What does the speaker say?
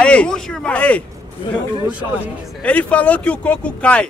Aí, luxo, irmão. Aí. Ele falou que o coco cai.